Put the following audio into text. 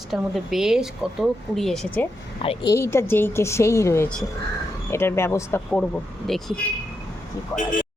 গাছটার মধ্যে বেশ কত কুড়ি এসেছে, আর এইটা যেইকে সেই রয়েছে। এটার ব্যবস্থা করব, দেখি কি করা যায়।